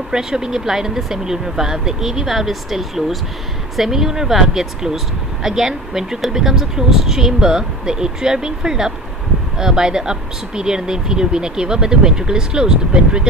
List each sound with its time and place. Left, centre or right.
0.1 s speech: centre